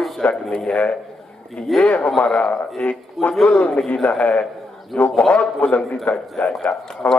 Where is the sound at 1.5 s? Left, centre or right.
Centre.